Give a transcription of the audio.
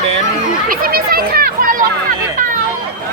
ไม่ใช่ไม่ใช่ค่ะ คนละรถค่ะพี่เปา